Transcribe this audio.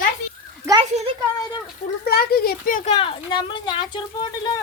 Guys, ഇത് കാണാൻ ഒരു ഫുൾ ബ്ലാക്ക് ഗപ്പിയൊക്കെ നമ്മൾ നാച്ചുറൽ പോണ്ടിൽ.